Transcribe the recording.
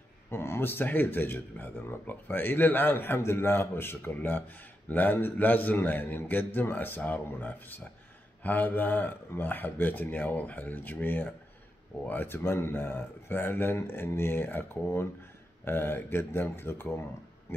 مستحيل تجد بهذا المبلغ. فإلى الآن الحمد لله والشكر لله لا زلنا يعني نقدم أسعار منافسة. هذا ما حبيت أني أوضحه للجميع، وأتمنى فعلا أني أكون قدمت لكم.